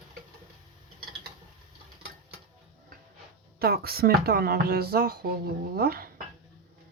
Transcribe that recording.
Так, сметана вже захолола.